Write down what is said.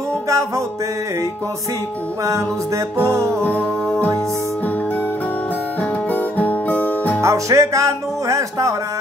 Lugar voltei com 5 anos depois. Ao chegar no restaurante.